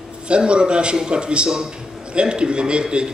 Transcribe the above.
Fennmaradásunkat viszont rendkívüli mértékben.